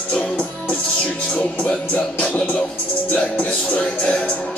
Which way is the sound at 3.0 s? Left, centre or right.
Left.